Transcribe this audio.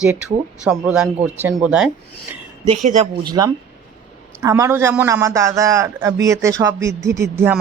জেঠু সম্প্রদান করছেন বোধহয়, দেখে যা বুঝলাম। আমারও যেমন আমার দাদার বিয়েতে সব বৃদ্ধি টিদ্ধি।